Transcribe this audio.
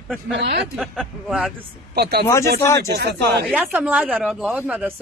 Mladi? Mladi su. Pa kad se počinje Mlađe slađe, šta posle fali? Ja sam mlada rodila, odmah da se.